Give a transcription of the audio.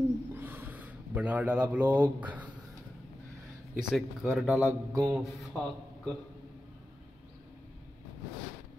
बना डाला ब्लॉग, इसे कर डाला गो फक।